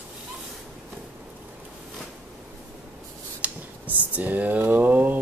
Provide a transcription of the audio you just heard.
Still.